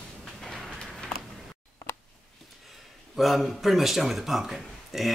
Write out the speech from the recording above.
Well, I'm pretty much done with the pumpkin.